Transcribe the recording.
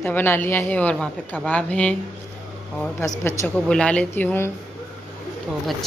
बना लिया है और वहाँ पे कबाब हैं और बस बच्चों को बुला लेती हूँ। तो बच्चे।